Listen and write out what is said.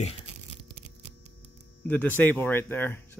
The disable right there.